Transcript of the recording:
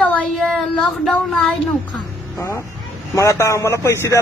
Lockdown आहे नव्हता. हा, मग आता आम्हाला पैसे द्या.